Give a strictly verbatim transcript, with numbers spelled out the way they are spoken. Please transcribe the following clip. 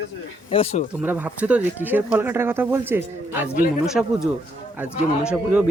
এসো। তোমরা ভাবছো তো যে কিসের ফল কাটার কথা বলছে? আজকে মনসা পুজো, আজকে মনসা পুজো।